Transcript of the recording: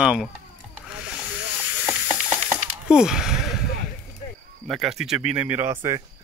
Mamă. Dacă știi ce bine miroase.